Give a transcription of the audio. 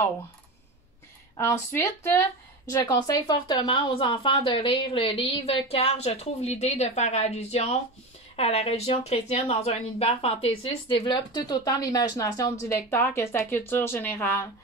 Ensuite, je conseille fortement aux enfants de lire le livre car je trouve l'idée de faire allusion à la religion chrétienne dans un univers fantaisiste développe tout autant l'imagination du lecteur que sa culture générale.